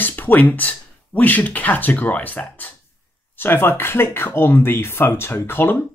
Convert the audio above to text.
This point, we should categorize that. So if I click on the photo column,